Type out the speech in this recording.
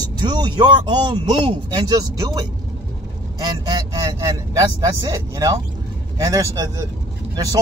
Do your own move and just do it. And that's it, you know? And there's so